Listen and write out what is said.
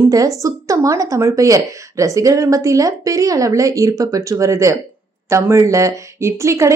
இந்த சுத்தமான தமிழ் பெயர் ரசிகர்கள் மத்தியில பெரிய அளவுல ஈர்ப்ப பெற்று வருது. தமிழ்ல இட்லி கடை.